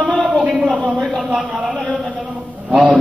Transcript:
Ma boxi mu rafama, i tan na kara, Ala xa i tangana ma.